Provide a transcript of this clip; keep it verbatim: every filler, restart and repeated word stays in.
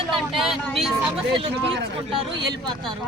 అంటే మీ సమస్యలు తీర్చుకుంటారు, వెళ్ళిపోతారు.